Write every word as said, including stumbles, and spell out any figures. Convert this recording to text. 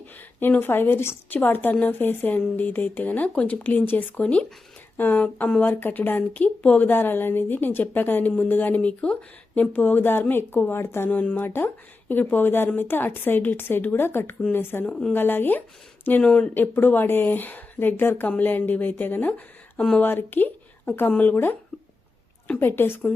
నేను five years నుంచి వాడుతున్న ఫేసే అండి ఇదైతే కనుక. కొంచెం క్లీన్ చేసుకొని అమ్మవారికి కట్టడానికి పోగుదారాలు అనేది నేను చెప్పా కదండి ముందుగానే మీకు, నేను పోగుదారమే ఎక్కువ వాడతాను అనమాట. ఇక్కడ పోగుదారం అయితే అటు సైడ్ ఇటు సైడ్ కూడా కట్టుకునేసాను. ఇంకా అలాగే నేను ఎప్పుడు వాడే రెగ్యులర్ కమ్మలే అండి ఇవైతే కనుక. అమ్మవారికి కమ్మలు కూడా పెట్టేసుకుంది.